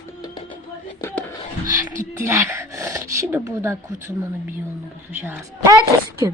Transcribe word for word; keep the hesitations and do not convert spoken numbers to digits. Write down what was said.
Gittiler. Şimdi buradan kurtulmanın bir yolunu bulacağız. Ertesi gün.